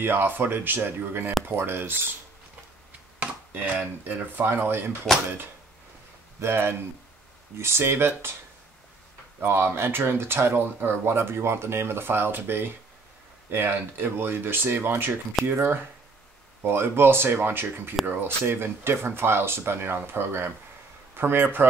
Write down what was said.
Footage that you were going to import is, and it finally imported. Then you save it, enter in the title or whatever you want the name of the file to be, and it will either save onto your computer. Well, it will save onto your computer. It will save in different files depending on the program. Premiere Pro.